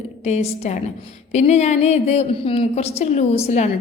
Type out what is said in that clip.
ടേസ്റ്റാണ്. പിന്നെ ഞാൻ ഇത് കുറച്ച് ലൂസിലാണ്.